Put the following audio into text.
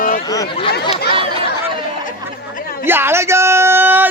அழகா.